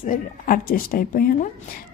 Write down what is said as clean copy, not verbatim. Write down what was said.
Adjust అయిపోయాను.